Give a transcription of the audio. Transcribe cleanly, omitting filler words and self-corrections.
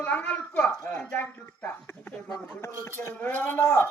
లంగాలు ఉతుకో, నేను జాకెట్లు ఉతుకుతా. మన గుడ్డలు ఉతికేది నువ్వేమన్నావు?